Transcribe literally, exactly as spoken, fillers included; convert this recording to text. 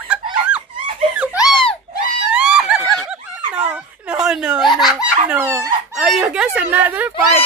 No, no, no, no, no. Oh, you guess another part.